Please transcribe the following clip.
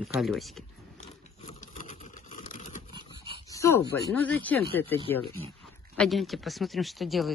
Колесики. Соболь, ну зачем ты это делаешь? Пойдемте посмотрим, что делает.